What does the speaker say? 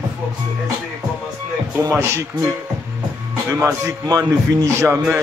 Trop magique, mais le Magic Man ne finit jamais.